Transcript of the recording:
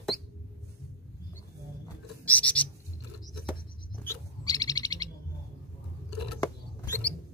(no speech)